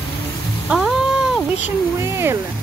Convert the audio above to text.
Oh, wishing well.